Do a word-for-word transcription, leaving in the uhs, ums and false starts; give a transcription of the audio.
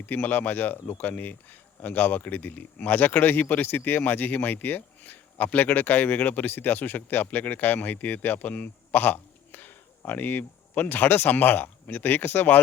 मला माझ्या लोकांनी अ, गावाकडे दिली. माझ्याकडं ही परिस्थिती आहे, माझी ही माहिती आहे. आपल्याकडे काय वेगळं परिस्थिती असू शकते, आपल्याकडे काय माहिती आहे ते आपण पहा आणि पण झाडं सांभाळा. म्हणजे हे कसं वाळ.